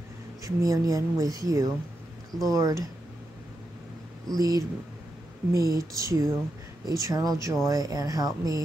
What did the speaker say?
Communion with you. Lord, lead me to eternal joy and help me.